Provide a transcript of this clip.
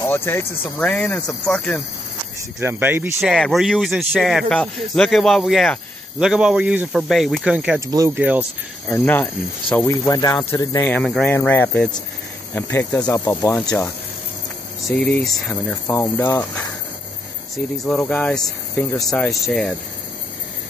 All it takes is some rain and some fucking Some baby shad. We're using shad, pal. Look at what we, yeah. Look at what we're using for bait. We couldn't catch bluegills or nothing. So we went down to the dam in Grand Rapids and picked us up a bunch of, see these? I mean, they're foamed up. See these little guys? Finger-sized shad.